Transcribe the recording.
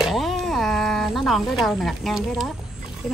Nó non tới đâu mình đặt ngang tới đó.